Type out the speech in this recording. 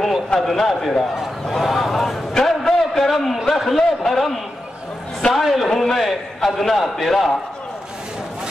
हूँ अदना तेरा। कर दो करम रख लो भरम, साइल हूँ मैं अदना तेरा।